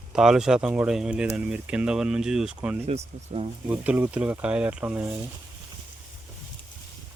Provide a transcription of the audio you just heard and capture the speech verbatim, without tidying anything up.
తాలు శాతం కూడా ఏమీ లేదండి. మీరు కింద వర నుంచి చూసుకోండి. చూసుకోవచ్చు. గుత్తులు గుత్తులుగా కాయలు ఎట్లా ఉన్నాయనేది.